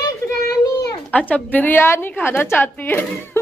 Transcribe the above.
अच्छा बिरयानी खाना चाहती है।